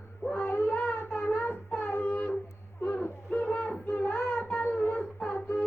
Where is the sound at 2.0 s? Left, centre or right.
Left.